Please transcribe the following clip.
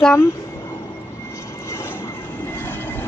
Plum.